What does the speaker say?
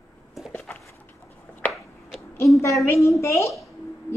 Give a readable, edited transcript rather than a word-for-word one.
In the rainy day,